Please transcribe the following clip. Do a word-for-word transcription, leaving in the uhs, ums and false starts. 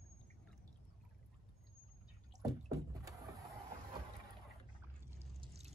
(no speech)